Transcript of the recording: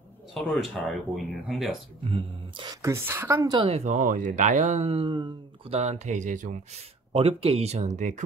서로를 잘 알고 있는 상대였어요. 그 4강전에서 이제 나연 구단한테 이제 좀 어렵게 이기셨는데 그